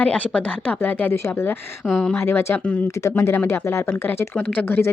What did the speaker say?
असे पदार्थ आपल्याला त्या दिवशी आपल्याला महादेवाच्या तिथं मंदिरामध्ये आपल्याला अर्पण करायचे आहेत किंवा तुमच्या घरी जरी.